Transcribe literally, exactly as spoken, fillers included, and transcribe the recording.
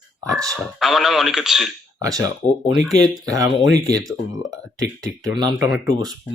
আচ্ছা। আমার নাম অনিকেত শীল। আচ্ছা, ও অনিকেত, হ্যাঁ, অনিকেত, ঠিক ঠিক ঠিক, নামটা আমার একটু।